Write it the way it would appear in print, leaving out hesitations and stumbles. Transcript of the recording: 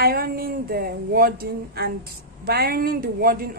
Ironing the wording, and by ironing the wording.